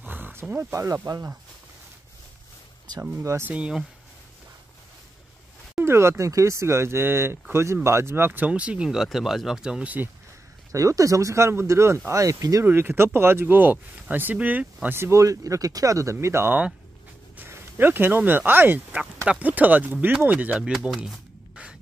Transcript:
정말 빨라 빨라. 참고하세요. 들 같은 케이스가 이제 거진 마지막 정식인 것 같아요. 마지막 정식. 자, 요때 정식하는 분들은 아예 비닐을 이렇게 덮어가지고 한 10일, 한 15일 이렇게 키워도 됩니다. 이렇게 해놓으면 아예 딱 붙어가지고 밀봉이 되잖아. 밀봉이.